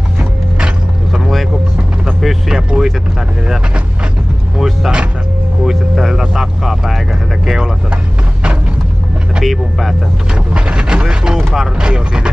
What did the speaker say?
Tuossa muuten kun tuota pyssyjä puistetaan, niin niitä muistaa, että puistetaan sieltä takaa päin eikä sieltä keulasta ja piipun päästä, että se tulee suukartio sinne.